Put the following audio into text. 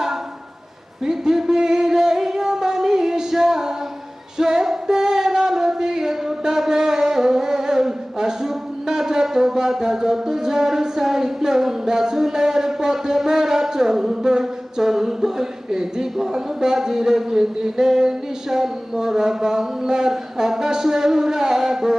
পৃথিবীর এই অমানিশা সত্যের আলো দিয়ে লুটাবো। আসুক না যত বাধা, যত ঝড় সাইক্লোন, রাসূলের পথে মোরা চলবো চলবো। এ জীবন বাজি রেখে দিনের নিশান মোরা বাংলার আকাশে উড়াবো।